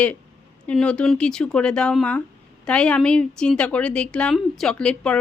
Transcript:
নতুন কিছু করে দাও মা। তাই আমি চিন্তা করে দেখলাম চকলেট পরোটা।